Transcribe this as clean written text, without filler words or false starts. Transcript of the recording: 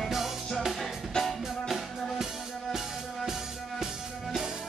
Don't shut me. Never, never, never, never, never, never, never, never, never.